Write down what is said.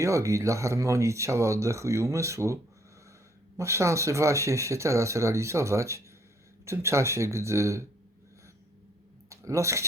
Jogi dla harmonii ciała, oddechu i umysłu ma szansę właśnie się teraz realizować w tym czasie, gdy los